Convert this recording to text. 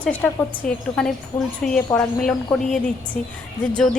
চেষ্টা করছি, একটুখানি ফুল ছুঁয়ে পরাগ মিলন করিয়ে দিচ্ছি যে যদি।